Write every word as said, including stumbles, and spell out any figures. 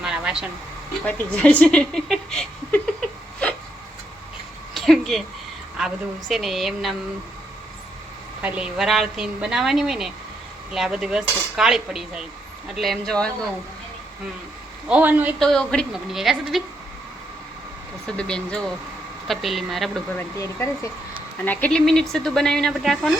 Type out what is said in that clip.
મારા વાસણ પતી જાય છે, કેમ કે આ બધું છે ને એમનામ ખાલી વરાળથી બનાવવાની હોય ને, એટલે આ બધી વસ્તુ કાળી પડી જાય. એટલે એમ જો હમ ઓવન હોય તો ઘડીકમાં બની જાય. કાં સદુબેન? તો સદુબેન જો તપેલીમાં રબડું ભરવાની તૈયારી કરે છે. અને આ કેટલી મિનિટ સદુ બનાવીને આપણે રાખવાનું?